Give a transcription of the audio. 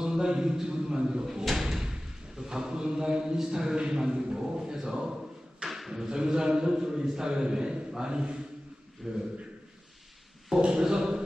성당 유튜브도 만들었고 또 반포성당 인스타그램도 만들고 해서 젊은 사람들은 주로 인스타그램에 많이 그래서.